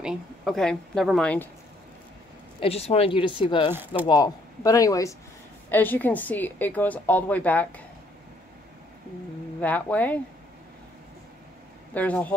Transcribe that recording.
Me. Okay, never mind. I just wanted you to see the wall. But anyways, as you can see, it goes all the way back that way. There's a whole